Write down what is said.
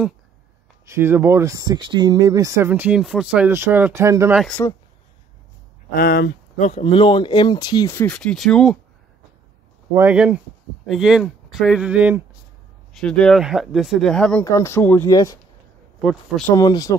She's about a 16, maybe 17 foot size trailer, tandem axle. Look, a Malone MT52 wagon, again traded in. She's there. They said they haven't gone through it yet, but for someone that's